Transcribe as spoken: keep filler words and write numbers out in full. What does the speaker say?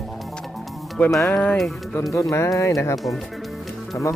กล้วยไม้ต้นต้นไม้นะครับผม ทำมา